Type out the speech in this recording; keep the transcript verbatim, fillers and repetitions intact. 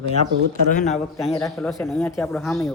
ભાઈ આપણો ઉતારો છે ને આ વખતે અહીંયા રાખેલો છે ને અહીંયાથી આપણો સામે.